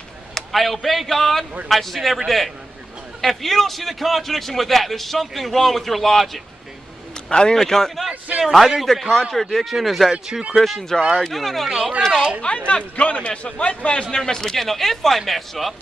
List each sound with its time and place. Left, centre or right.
0.3 s a man's voice: centre
7.2 s a man's voice: left
7.5 s speech: centre
8.5 s a man's voice: centre
8.8 s a man's voice: centre
12.4 s a man's voice: left
14.1 s speech: centre